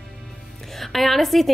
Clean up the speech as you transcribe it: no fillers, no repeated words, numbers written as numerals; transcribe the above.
I honestly think